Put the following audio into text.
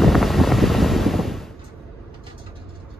(no speech)